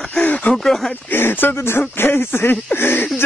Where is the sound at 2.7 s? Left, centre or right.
Left.